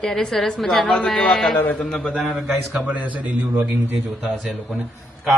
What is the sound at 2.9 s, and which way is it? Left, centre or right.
A man's voice, right.